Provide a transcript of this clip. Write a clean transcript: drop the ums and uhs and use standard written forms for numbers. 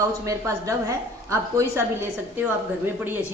Pouch मेरे पास Dove है, आप कोई सा भी ले सकते हो, आप घर में पड़ी ऐसी।